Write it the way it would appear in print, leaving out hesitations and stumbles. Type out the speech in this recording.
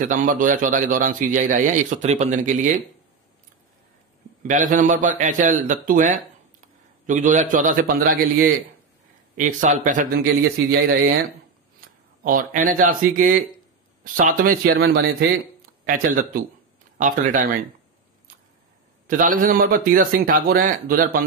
सितंबर 2014 के दौरान सीजीआई रहे हैं 153 दिन के लिए। 42वें नंबर पर HL Dattu हैं, जो कि 2014 से 15 के लिए 1 साल 65 दिन के लिए सीजीआई रहे हैं और एनएचआरसी के 7वें चेयरमैन बने थे HL Dattu after retirement. 43वें number पर तीरथ सिंह ठाकुर हैं, 2015।